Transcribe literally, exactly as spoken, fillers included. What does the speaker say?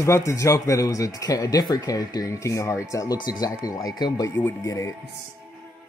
About to joke that it was a, a different character in Kingdom Hearts that looks exactly like him, but you wouldn't get it.